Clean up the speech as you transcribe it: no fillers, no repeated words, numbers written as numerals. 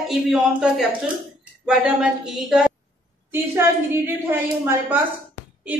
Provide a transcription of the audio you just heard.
इवियन का capsule vitamin E का। तीसरा इंग्रेडिएंट है ये हमारे पास।